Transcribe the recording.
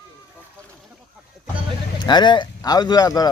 ଆରେ ଆଉ ଧର।